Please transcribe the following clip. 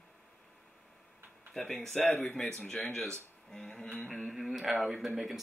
That being said, we've made some changes. We've been making